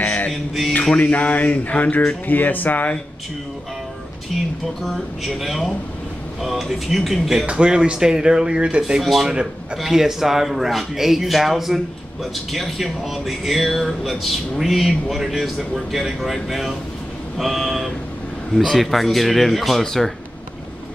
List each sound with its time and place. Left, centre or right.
0.0 s mantra: left
0.3 s mantra: centre
0.9 s speech: left
4.8 s speech: centre
7.4 s speech: centre
9.0 s speech: centre